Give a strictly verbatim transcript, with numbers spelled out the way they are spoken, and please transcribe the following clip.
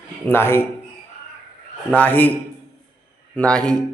नाही, नाही, नाही.